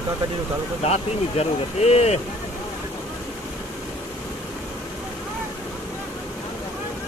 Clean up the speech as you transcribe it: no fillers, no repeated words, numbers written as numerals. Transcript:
કાકાજીનું ચાલુ. દાંતીની જરૂર હતી.